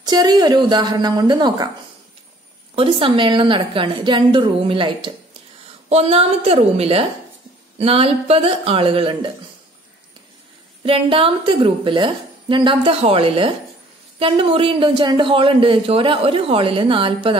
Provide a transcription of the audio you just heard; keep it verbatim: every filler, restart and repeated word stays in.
ചെറിയൊരു ഉദാഹരണം കൊണ്ട് നോക്കാം. ഒരു സമ്മേളനം നടക്കുകയാണ് രണ്ട് റൂമിലായിട്ട്. ഒന്നാമത്തെ റൂമില് നാൽപ്പത് ആളുകളുണ്ട്. രണ്ടാമത്തെ ഗ്രൂപ്പില്, രണ്ടാമത്തെ ഹാളില് രണ്ട് മുറി ഉണ്ടോ വെച്ചാൽ രണ്ട് ഹാളുണ്ട്. ഒരു ഒരു ഹാളില് നാൽപ്പത്.